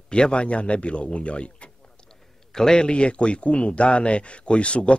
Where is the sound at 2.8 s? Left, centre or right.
Left.